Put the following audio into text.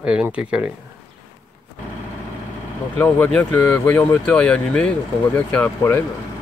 Elle vient de cacaler. Donc là on voit bien que le voyant moteur est allumé, donc on voit bien qu'il y a un problème.